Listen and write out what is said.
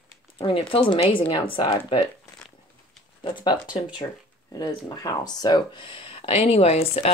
I mean, it feels amazing outside, but that's about the temperature it is in the house. So anyways,